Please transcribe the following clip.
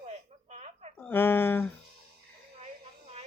เออ